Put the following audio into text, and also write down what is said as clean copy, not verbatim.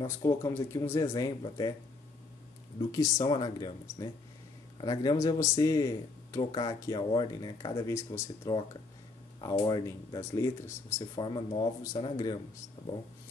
Nós colocamos aqui uns exemplos até do que são anagramas, né? Anagramas é você trocar aqui a ordem, né? Cada vez que você troca a ordem das letras, você forma novos anagramas, tá bom?